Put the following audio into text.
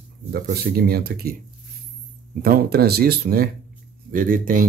Dá prosseguimento aqui. Então, o transistor, né, ele tem